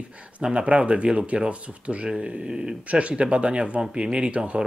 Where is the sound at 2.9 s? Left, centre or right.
Right.